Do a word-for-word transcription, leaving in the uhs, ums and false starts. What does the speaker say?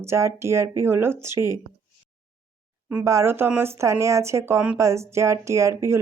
যার টিআরপি হলো থ্রি। বারোতম স্থানে আছে কম্পাস, যার টিআরপি হলো।